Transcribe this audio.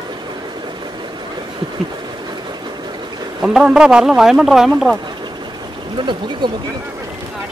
ഉണ്ടോ ഉണ്ടോ പറഞ്ഞ വയമുണ്ടോ വയമുണ്ടോ? പൊക്കിക്കോ പൊക്കിക്കോ.